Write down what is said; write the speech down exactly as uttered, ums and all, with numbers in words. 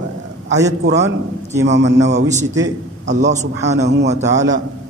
Ayat Quran qui Imam An-Nawawi cité, Allah subhanahu wa ta'ala.